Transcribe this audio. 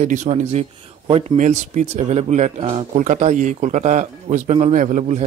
This one is a white male Spitz available at Kolkata. ये Kolkata waste Bengal में available है।